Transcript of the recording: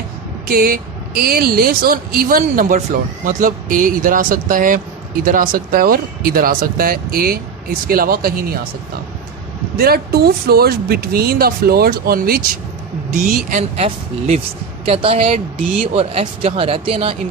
कि A lives on even number floor, मतलब ए इधर आ सकता है, इधर आ सकता है और इधर आ सकता है, ए इसके अलावा कहीं नहीं आ सकता। There are two floors between the floors on which D and F lives. कहता है डी और एफ जहाँ रहते हैं ना, इन।